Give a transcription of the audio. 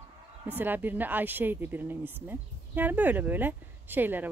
Mesela birine Ayşe'ydi birinin ismi. Yani böyle böyle şeyleri.